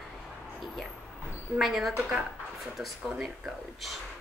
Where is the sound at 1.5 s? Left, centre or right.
Centre.